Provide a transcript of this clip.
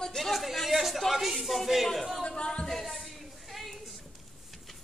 Dit is de eerste actie van velen.